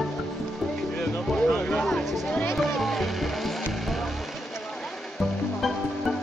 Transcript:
Dopo, no, grazie.